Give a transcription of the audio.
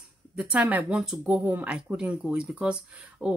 The time I want to go home, I couldn't go. Is because, oh,